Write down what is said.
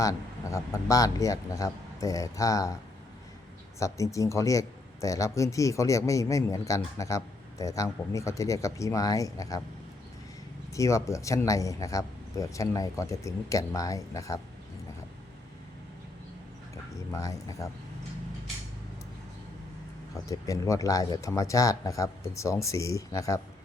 านนะครับบ้านๆเรียกนะครับ แต่ถ้า ศัพท์จริงๆเขาเรียกแต่ละพื้นที่เขาเรียกไม่เหมือนกันนะครับ แต่ทางผมนี่เขาจะเรียกกระพี้ไม้นะครับ ที่ว่าเปลือกชั้นในนะครับ เปลือกชั้นในก่อนจะถึงแก่นไม้นะครับ กระพี้ไม้นะครับ เขาจะเป็นลวดลายแบบธรรมชาตินะครับ เป็นสองสีนะครับ